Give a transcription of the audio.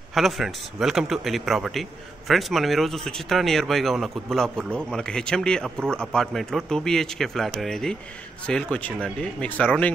Hello friends, welcome to Eli property. Friends, మనం ఈరోజు Suchitra near బైగా ఉన్న కుత్బుల్లాపూర్లో మనకి HMDA approved అపార్ట్మెంట్లో 2 BHK flat అనేది సేల్కి వచ్చిందండి. మీకు సరౌండింగ్.